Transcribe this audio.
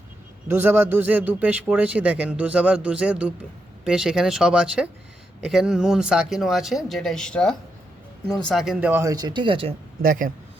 দু জাবার দুজে দু পেশ পড়েছি। দেখেন দু জাবার দুজে দু পেশ এখানে সব আছে, এখানে নুন সাকিনও আছে, যেটা এক্সট্রা নুন সাকিন দেওয়া হয়েছে, ঠিক আছে। দেখেন।